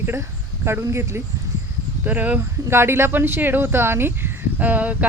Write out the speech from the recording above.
इकडं काढून घेतली. तर गाडीला पण शेड होतं आणि.